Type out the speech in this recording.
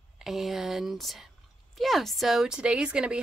And yeah, so today's going to be